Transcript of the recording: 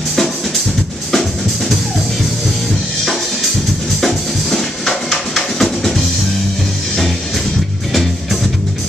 (no speech)